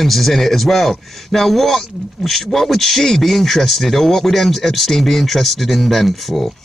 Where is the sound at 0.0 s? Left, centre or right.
Centre.